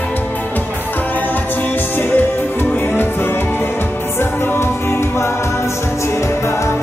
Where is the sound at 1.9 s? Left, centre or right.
Left.